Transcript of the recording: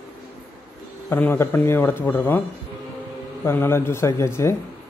பாருங்க, நம்ம கட் பண்ணி உடச்சி போட்டிருக்கோம். பாருங்க, நல்லா ஜூஸ் ஆக்கியாச்சு.